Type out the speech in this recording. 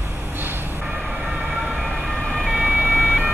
(no speech)